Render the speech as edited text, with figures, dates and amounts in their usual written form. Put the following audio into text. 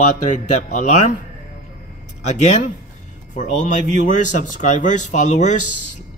Water depth alarm. Again, for all my viewers, subscribers, followers,